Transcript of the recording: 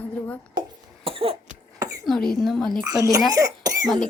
ಧ್ರುವ ನೋಡಿ, ಇನ್ನೂ ಮಲಿಕೊಂಡಿಲ್ಲ.